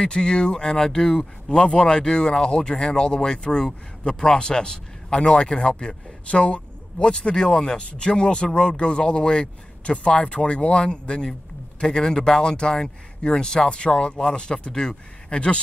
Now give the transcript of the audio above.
To you, and I do love what I do, and I'll hold your hand all the way through the process. I know I can help you. So what's the deal on this? Jim Wilson Road goes all the way to 521. Then you take it into Ballantyne. You're in South Charlotte, a lot of stuff to do. And just